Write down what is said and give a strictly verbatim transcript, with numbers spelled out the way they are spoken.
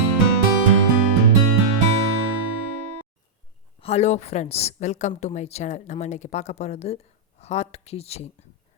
Hello friends, welcome to my channel. நம்ம இன்றைக்கி பார்க்க போகிறது heart key chain.